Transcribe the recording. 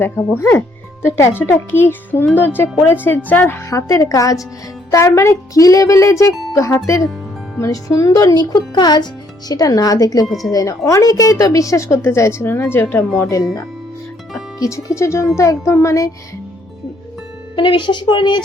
দেখাবো। হ্যাঁ, তো ট্যাচুটা কি সুন্দর যে করেছে, যার হাতের কাজ, তার মানে কি লেভেলে যে হাতের মানে সুন্দর নিখুঁত কাজ, সেটা না দেখলে বোঝা যায় না। অনেকেই তো বিশ্বাস করতে চাইছিল না যে ওটা মডেল না। কিছু কিছু জন তো একদম মানে মানে বিশ্বাসই করে নিয়েছিল।